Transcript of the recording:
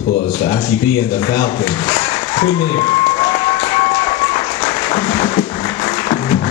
Applause for Aki B and the Falcons. Premier.